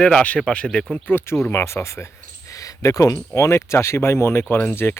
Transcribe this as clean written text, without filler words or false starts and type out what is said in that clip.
এর আশেপাশে দেখুন প্রচুর মাছ আছে। দেখুন, অনেক চাষি ভাই মনে করেন যে